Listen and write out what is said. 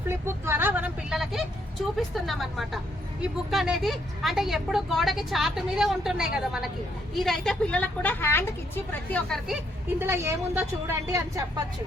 Flip book ద్వారా మనం పిల్లలకి చూపిస్తున్నాం అనమాట. ఈ బుక్ అనేది అంటే ఎప్పుడు గోడకి చార్ట్ మీదే ఉంటున్నాయి కదా మనకి. ఇదైతే పిల్లలకు కూడా హ్యాండ్కి ఇచ్చి ప్రతి ఒక్కరికి ఇందులో ఏముందో చూడండి అని చెప్పొచ్చు.